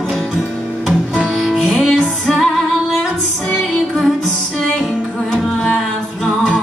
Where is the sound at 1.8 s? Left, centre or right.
Centre.